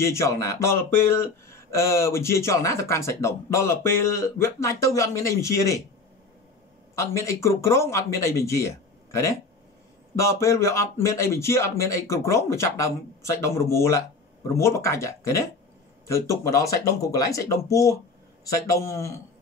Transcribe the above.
ចលនាដល់ពេលបញ្ជាចលនាទៅកាន់សាច់ដុំដល់ពេលវាដាច់ទៅវាអត់មានអីបញ្ជាទេអត់មានអីគ្រប់គ្រងអត់មានអីបញ្ជាឃើញទេដល់ពេលវាអត់មានអីបញ្ជាអត់មានអីគ្រប់គ្រងវាចាប់ដើមសាច់ដុំរមូលរមូលបកាច់ឃើញទេធ្វើទុកមកដល់សាច់ដុំគ្រប់កន្លែងសាច់ដុំពោះសាច់ដុំ។